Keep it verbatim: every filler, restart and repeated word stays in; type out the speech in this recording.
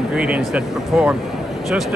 Ingredients that perform just.